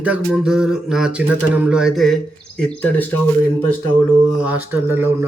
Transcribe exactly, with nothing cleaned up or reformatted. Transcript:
ఇంతకుముందు నా చిన్నతనంలో అయితే ఇత్తడి స్టవ్లు, ఇనుప స్టవ్లు హాస్టళ్ళలో ఉన్న.